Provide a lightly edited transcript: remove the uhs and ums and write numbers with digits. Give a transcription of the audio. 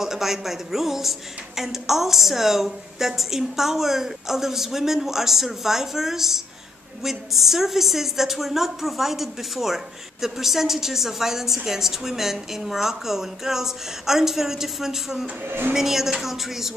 Abide by the rules, and also that empower all those women who are survivors with services that were not provided before. The percentages of violence against women in Morocco and girls aren't very different from many other countries.